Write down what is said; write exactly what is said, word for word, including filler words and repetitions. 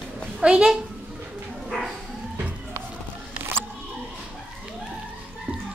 おいで。